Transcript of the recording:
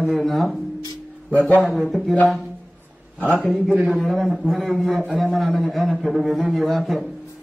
Thĩna we kwaga gwĩtĩkĩra, agakĩringĩrĩrio nĩ arĩa mamũkuhĩrĩirie, arĩa maramenya ena kĩndũ gĩ thĩinĩ wake.